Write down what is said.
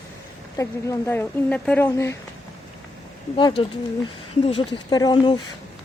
Tak wyglądają inne perony. Bardzo dużo tych peronów.